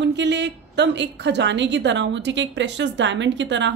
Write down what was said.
उनके लिए एकदम एक खजाने की तरह हूँ, ठीक है, एक प्रेशियस डायमंड की तरह।